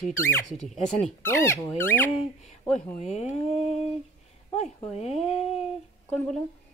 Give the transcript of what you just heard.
स्वीटी है स्वीटी, ऐसा नहीं। ओए होए ओए होए ओए होए, कौन बोला?